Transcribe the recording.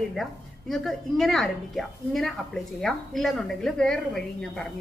ഇല്ല, നിങ്ങൾക്ക് ഇങ്ങനെ ആരംഭിക്കാം, ഇങ്ങനെ അപ്ലൈ ചെയ്യാം. ഇല്ലെന്നുണ്ടെങ്കിൽ വേറൊരു വഴി ഞാൻ പറഞ്ഞു.